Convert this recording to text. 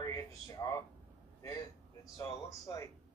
Very interesting. Oh, so it looks like.